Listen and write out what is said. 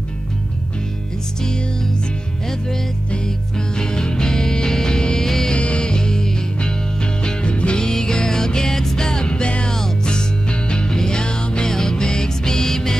And steals everything from me. The pea girl gets the belts. The almond milk makes me mad.